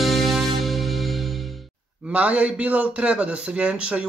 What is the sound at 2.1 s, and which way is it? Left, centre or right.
A man's voice, right.